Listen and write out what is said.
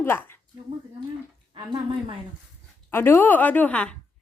ล่ะ ยกมือขึ้นงามๆ อาบน้ำใหม่ๆ เนาะ เอาดู เอาดูค่ะ